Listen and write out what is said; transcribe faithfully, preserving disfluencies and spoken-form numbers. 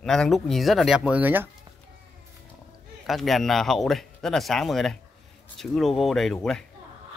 La răng đúc nhìn rất là đẹp mọi người nhé. Các đèn hậu đây rất là sáng mọi người này. Chữ logo đầy đủ này.